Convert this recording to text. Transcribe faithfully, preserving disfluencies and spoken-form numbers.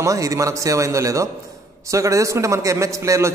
ఇది మనకు సేవ్ అయిందో లేదో. సో ఇక్కడ చూసుకుంటే మనకి ఎంఎక్స్ ప్లేయర్లో.